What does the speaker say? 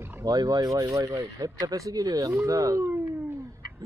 Vay vay vay vay vay. Hep tepesi geliyor yalnız ha.